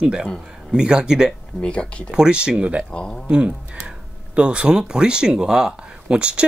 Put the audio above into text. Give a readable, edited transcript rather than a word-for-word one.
んだよ。磨きで。磨きで。 Polishing で。うん。と、その polishing はもうちっちゃい。